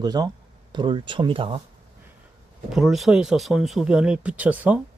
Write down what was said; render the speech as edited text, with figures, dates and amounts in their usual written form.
거죠. 불을 초입니다. 불을 소에서 손수변을 붙여서.